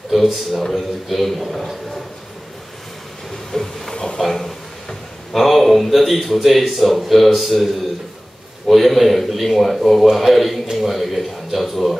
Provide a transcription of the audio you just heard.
歌词啊，不论是歌名啊，好烦哦。然后我们的地图这一首歌是，我原本有一个另外，我还有另外一个乐团叫做。